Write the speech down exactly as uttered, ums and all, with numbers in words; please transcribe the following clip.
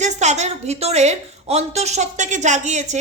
তাদের ভিতরের অন্তঃসত্ত্বাকে জাগিয়েছে।